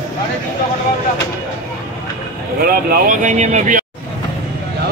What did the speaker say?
अगर आप लावा कहेंगे मैं अभी।